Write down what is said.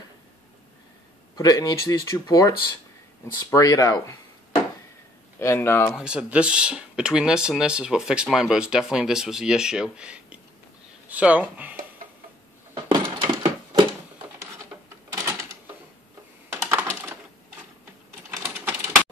Put it in each of these two ports and spray it out. And like I said, this between this and this is what fixed mine, but it was definitely this was the issue. So.